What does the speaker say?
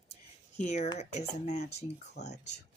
Here is a matching clutch.